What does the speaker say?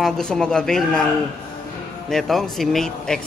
Mga gusto mag-avail ng neto, si Mate X.